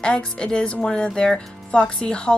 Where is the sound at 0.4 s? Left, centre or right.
Centre.